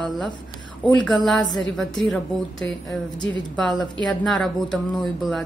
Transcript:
Баллов. Ольга Лазарева 3 работы в 9 баллов и одна работа мною была.